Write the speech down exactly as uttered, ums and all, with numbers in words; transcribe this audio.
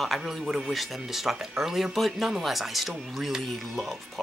I really would have wished them to start that earlier, but nonetheless, I still really love Part.